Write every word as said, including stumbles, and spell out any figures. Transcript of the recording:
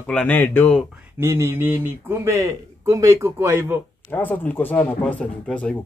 Kula naye do nini nini, kumbe kumbe iko kwa hivyo. Sasa tulikosana na pastor juu pesa iko.